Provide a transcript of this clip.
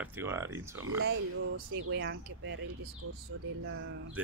Particolari, insomma. Lei lo segue anche per il discorso della...